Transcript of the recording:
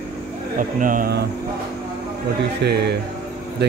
अपना, what you say, the